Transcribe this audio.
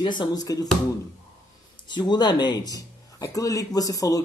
Tira essa música de fundo. Segundamente, aquilo ali que você falou.